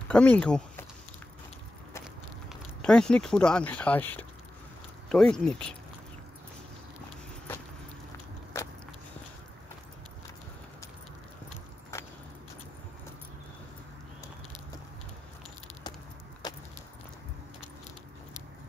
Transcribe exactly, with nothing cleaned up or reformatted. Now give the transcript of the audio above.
Komm, Inko. Da ist nichts, wo du Angst hast. Da ist nichts.